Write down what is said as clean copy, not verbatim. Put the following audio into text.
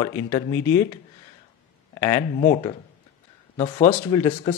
Intermediate and motor. Now first we'll discuss